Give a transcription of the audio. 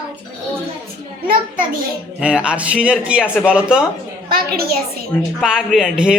নোক্তা দিয়ে। হ্যাঁ, আর শিনের কি আছে বলো তো? পাগড়ি আছে। পাগড়ি না, ঢেউ।